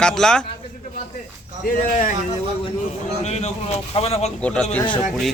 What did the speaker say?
কাতলা গোটা 320।